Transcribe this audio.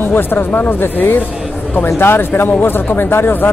En vuestras manos decidir, comentar, esperamos vuestros comentarios, dar.